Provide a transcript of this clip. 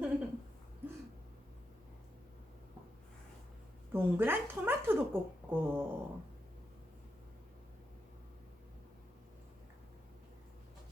동그란 토마토도 꽂고.